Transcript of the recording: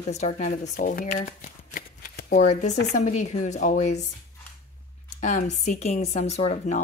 This dark night of the soul here. Or this is somebody who's always seeking some sort of knowledge.